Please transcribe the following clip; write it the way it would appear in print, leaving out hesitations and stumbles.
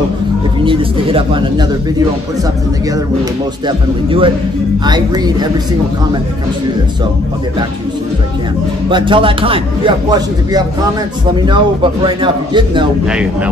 If you need us to hit up on another video and put something together, we will most definitely do it. I read every single comment that comes through this, so I'll get back to you as soon as I can. But until that time, if you have questions, if you have comments, let me know. But for right now, if you didn't know, Now you know.